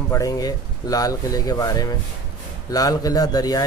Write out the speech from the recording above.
पढ़ेंगे लाल किले के बारे में। लाल किला दरियाए।